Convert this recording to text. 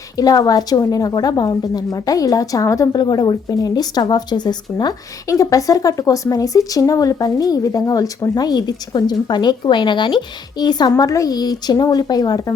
ఇలా వార్చి వండినా కూడా బాగుంటుంది అనమాట. ఇలా చామదుంపలు కూడా ఉడికిపోయినాయండి. Stove off చేసేసుకున్నా. ఇంకా పెసరకట్టు కోసం అనేసి చిన్న ఉల్లిపాయలని ఈ విధంగా ఒలుచుకుంటున్నా. ఇది కొంచెం పని ఎక్కువైనా కానీ ఈ సమ్మర్లో ఈ చిన్న ఉల్లిపాయ వాడటం.